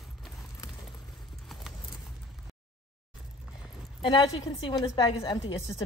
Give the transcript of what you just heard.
And as you can see, when this bag is empty, it's just a